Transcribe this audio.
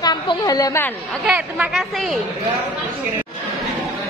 Kampung halaman. Oke, terima kasih.